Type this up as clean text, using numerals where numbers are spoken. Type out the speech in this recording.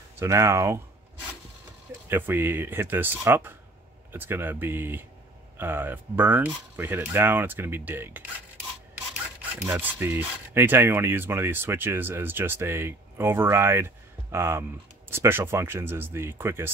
So now, if we hit this up, it's going to be burn. If we hit it down, it's going to be dig. And that's the, anytime you want to use one of these switches as just a override, special functions is the quickest.